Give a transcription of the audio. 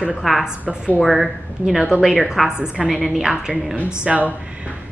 The class before, you know, the later classes come in in the afternoon. So.